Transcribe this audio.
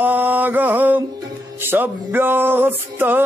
सव्यहस्त।